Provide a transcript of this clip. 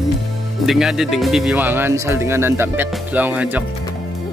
Ding·ade ding·bebea angan sal ding·anan dam·bet pilangajok.